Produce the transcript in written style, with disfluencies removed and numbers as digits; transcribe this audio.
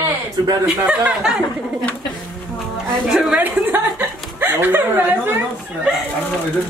Too bad it's not that. Too bad it's not. Oh, yeah, I know, I don't know. It doesn't.